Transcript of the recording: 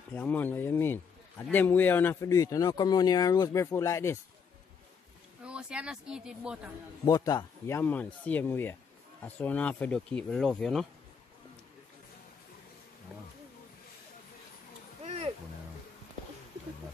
Yeah, man, what you mean? And them way you have to do it. You don't come round here and roast breadfruit like this. Roast, you just eat it butter. Butter, yeah, man, same way. That's what you have to do, keep the love, you know.